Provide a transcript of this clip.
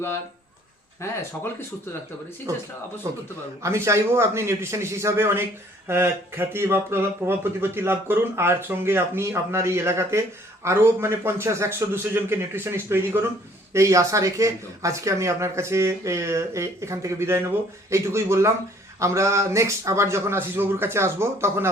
হ্যাঁ, সকলকে সুস্থ রাখতে পারি, সেই চেষ্টা অবশ্যই করতে পারবো। আমি চাইবো আপনি নিউট্রিশনিস্ট হিসাবে অনেক খ্যাতি বা প্রভাব প্রতিপত্তি লাভ করুন, আর সঙ্গে আপনি আপনার এই এলাকাতে আরও মানে 50, 100, 200 জনকে নিউট্রিশনিস্ট তৈরি করুন, এই আশা রেখে আজকে আমি আপনার কাছে এখান থেকে বিদায় নেব। এইটুকুই বললাম। আমরা নেক্সট আবার যখন আশিসবাবুর কাছে আসবো তখন।